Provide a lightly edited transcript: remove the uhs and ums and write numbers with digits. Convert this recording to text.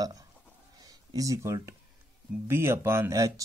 Is equal to B upon H.